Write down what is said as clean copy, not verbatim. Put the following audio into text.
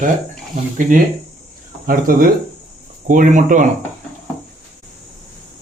നമുക്കിനി അടുത്തത് കോഴിമുട്ട വേണം.